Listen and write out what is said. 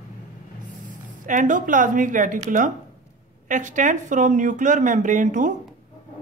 Endoplasmic reticulum extends from nuclear membrane to